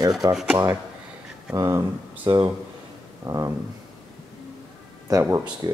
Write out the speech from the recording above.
Aircock pipe. That works good.